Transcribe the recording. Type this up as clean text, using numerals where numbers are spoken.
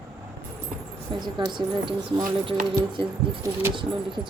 হয়েছে cursive writing small লেটারে RHS লিখতে দিয়েছিল, লিখেছে।